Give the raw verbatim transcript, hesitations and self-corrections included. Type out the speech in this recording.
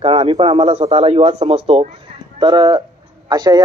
कारण आम्ही पण आम्हाला स्वतःला युवाच समजतो. तर अशा ह्या.